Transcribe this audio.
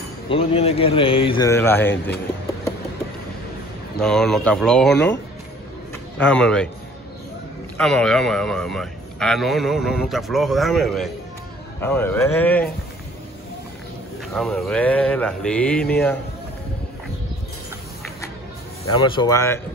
Uno tiene que reírse de la gente. No, no está flojo, ¿no? Déjame ver. Vamos a ver, vamos a ver, vamos a ver, vamos a ver. Ah, no, no, no, no está flojo. Déjame ver. Déjame ver. Déjame ver las líneas. Déjame sobar.